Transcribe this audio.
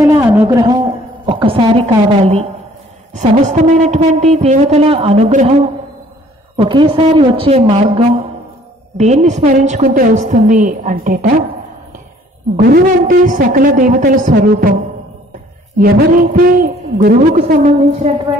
అనుగ్రహం ఒక్కసారి కావాలి. సమస్తమైనటువంటి దేవతల అనుగ్రహం ఒకేసారి వచ్చే మార్గం దేన్ని స్మరించుకుంటే వస్తుంది అంటేట, గురువు అంటే సకల దేవతల స్వరూపం. ఎవరైతే గురువుకు సంబంధించినటువంటి